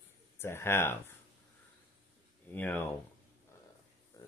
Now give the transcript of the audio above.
to have. You know,